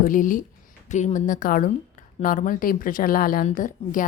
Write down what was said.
ठेवलेली फ्रीजमधनं काढून नॉर्मल टेम्परेचरला आल्यानंतर.